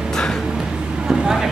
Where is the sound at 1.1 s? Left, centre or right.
Centre.